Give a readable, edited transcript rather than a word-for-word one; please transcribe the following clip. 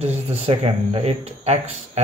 This is the second. It acts